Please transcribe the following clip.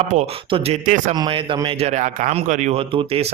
આપો તો જે તે સમયે તમે જ્યારે આ કામ કર્યું હતું તે.